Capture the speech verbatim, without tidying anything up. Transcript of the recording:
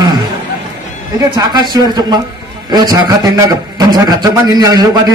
Itu cakap suar jokma. Eh, cakap tina gepin sa kacok man ini yang jok.